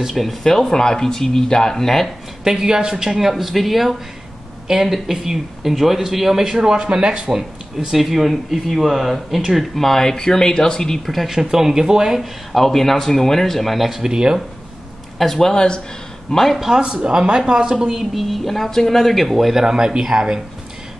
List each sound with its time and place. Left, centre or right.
0.0 s speech: centre
2.4 s speech: centre
7.9 s speech: centre
9.8 s speech: centre
11.1 s speech: centre
12.2 s speech: centre
15.1 s speech: centre
16.3 s speech: centre
16.5 s speech: centre
16.8 s speech: centre
17.9 s speech: centre